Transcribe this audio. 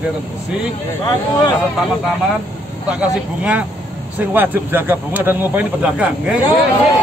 Bersih, ada taman-taman, tak kasih bunga, sing wajib jaga bunga dan ngopeni pedagang, nggih.